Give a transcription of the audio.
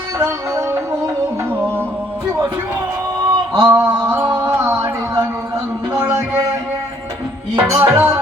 ಶಿವ ಶಿವ. ಆಡಿದನು ತನ್ನೊಳಗೆ ಇವಳ.